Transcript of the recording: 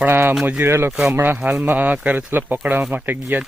આપણા મજૂરી લોકો હમણાં હાલમાં કરચલા પકડવા માટે ગયા.